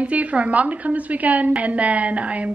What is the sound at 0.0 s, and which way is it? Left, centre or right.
A woman's voice, right.